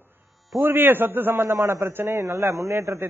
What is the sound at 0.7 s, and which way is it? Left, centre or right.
A man's voice, right.